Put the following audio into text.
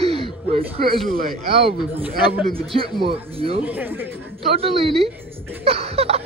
Boy, Crutch look like Alvin from Alvin and the Chipmunks, yo. Tortellini.